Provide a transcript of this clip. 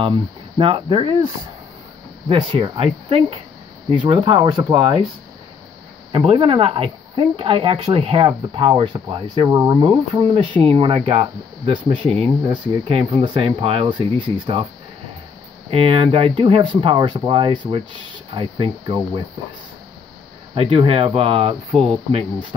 Now, there is this here. I think these were the power supplies. And believe it or not, I think I actually have the power supplies. They were removed from the machine when I got this machine. This it came from the same pile of CDC stuff. And I do have some power supplies, which I think go with this. I do have full maintenance